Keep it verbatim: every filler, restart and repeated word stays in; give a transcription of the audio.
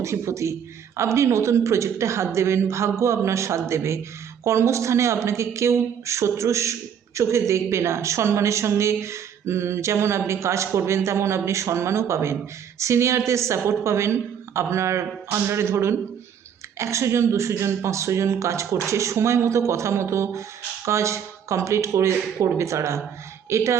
অধিপতি। আপনি নতুন প্রজেক্টে হাত দেবেন, ভাগ্য আপনার সাথ দেবে। কর্মস্থানে আপনাকে কেউ শত্রু চোখে দেখবে না। সম্মানের সঙ্গে যেমন আপনি কাজ করবেন, তেমন আপনি সম্মানও পাবেন। সিনিয়রদের সাপোর্ট পাবেন। আপনার আন্ডারে ধরুন একশো জন, দুশো জন, পাঁচশো জন কাজ করছে, সময় মতো কথা মতো কাজ কমপ্লিট করে করবে তারা। এটা।